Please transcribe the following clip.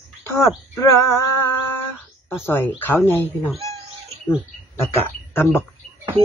ทอดปลา ปลาสร้อยขาวใหญ่พี่น้อง แล้วก็ตำบัก